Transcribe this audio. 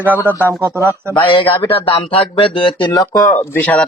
গাভিটার দাম কত রাখছেন? ভাই এই গাভিটার দাম থাকবে 3,20,000।